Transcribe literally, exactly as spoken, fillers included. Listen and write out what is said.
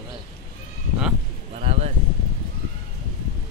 हाँ बराबर।